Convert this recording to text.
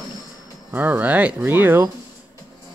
Alright, Ryu.